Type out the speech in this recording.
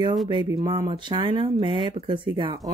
Baby mama Chyna mad because he got